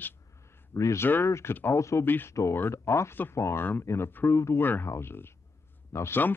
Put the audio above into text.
Reserves could also be stored off the farm in approved warehouses. Now, some